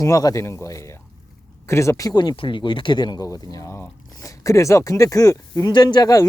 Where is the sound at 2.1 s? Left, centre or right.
Left.